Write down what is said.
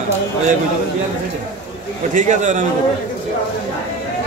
ওই ঠিক আছে, আমি।